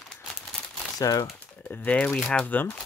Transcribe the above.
So there we have them.